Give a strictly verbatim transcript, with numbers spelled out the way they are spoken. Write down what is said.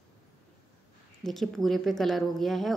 देखिए पूरे पे कलर हो गया है।